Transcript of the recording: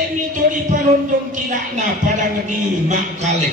Mi to dipalondong kila'na padang di Ma'kale.